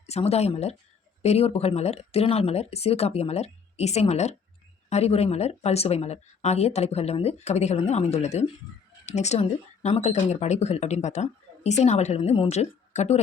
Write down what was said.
சமுதாய மலர், பெரியோர் புகழ் மலர், திருநாள் மலர், சிறுகாப்பிய மலர், இசை மலர், அறிவுரை மலர், பல்சுவை மலர் ஆகிய தலைப்புகளில் வந்து கவிதைகள் வந்து அமைந்துள்ளது. நெக்ஸ்ட் வந்து நாமக்கல் கவிஞர் படைப்புகள் அப்படின்னு பார்த்தா இசை நாவல்கள் வந்து 3, கட்டுரை.